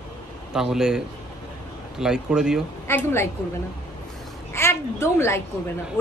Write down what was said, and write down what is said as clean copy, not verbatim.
তাহলে লাইক করে দিও। একদম লাইক করবে না, একদম লাইক করবে না।